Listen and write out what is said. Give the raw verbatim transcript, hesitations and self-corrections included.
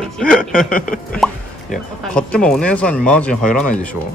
いや、買ってもお姉さんにマージン入らないでしょ。